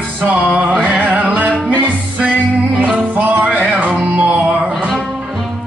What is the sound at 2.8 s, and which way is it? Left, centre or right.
Music, right.